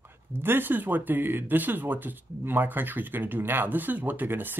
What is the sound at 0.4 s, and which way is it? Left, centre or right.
Speech, right.